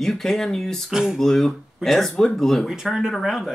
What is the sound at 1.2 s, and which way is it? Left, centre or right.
Speech, centre.